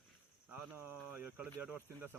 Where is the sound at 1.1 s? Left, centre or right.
Right.